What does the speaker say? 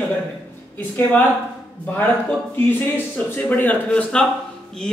नगर में। इसके बाद भारत को तीसरी सबसे बड़ी अर्थव्यवस्था।